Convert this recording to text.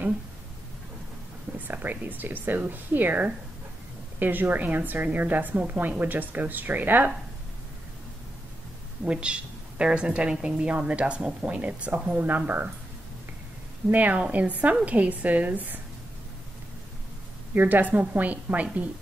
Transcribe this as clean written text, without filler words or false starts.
Let me separate these two. So here is your answer, and your decimal point would just go straight up, which there isn't anything beyond the decimal point. It's a whole number. Now, in some cases, your decimal point might be